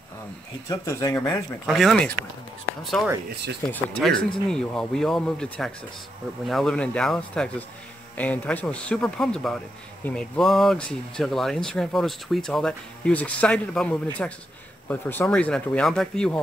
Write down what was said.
He took those anger management classes. Okay, let me explain. I'm sorry. It's just Okay, so weird. Tyson's in the U-Haul. We all moved to Texas. We're now living in Dallas, Texas. And Tyson was super pumped about it. He made vlogs. He took a lot of Instagram photos, tweets, all that. He was excited about moving to Texas. But for some reason, after we unpacked the U-Haul,